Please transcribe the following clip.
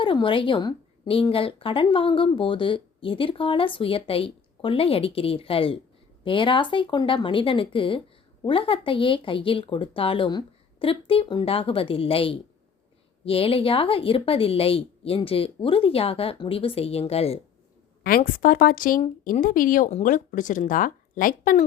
ஒவ்வொரு முறையும் நீங்கள் கடன் வாங்கும் போது எதிர்கால சுயத்தை கொள்ளையடிக்கிறீர்கள். பேராசை கொண்ட மனிதனுக்கு உலகத்தையே கையில் கொடுத்தாலும் திருப்தி உண்டாகுவதில்லை. ஏழையாக இருப்பதில்லை என்று உறுதியாக முடிவு செய்யுங்கள். Thanks for வாட்சிங். இந்த வீடியோ உங்களுக்கு பிடிச்சிருந்தா லைக் பண்ணுங்க.